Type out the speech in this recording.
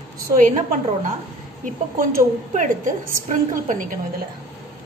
So என்ன பண்ணுறோன்னா, இப்போ கொஞ்சம் உப்பு எடுத்து ஸ்ப்ரிங்கிள் பண்ணிக்கணும் இதில்.